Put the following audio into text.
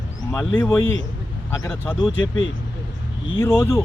మళ్ళీ పోయి అక్కడ చదువు చెప్పి ఈరోజు.